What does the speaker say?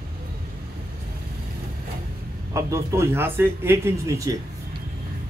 अब दोस्तों यहाँ से 1 इंच नीचे।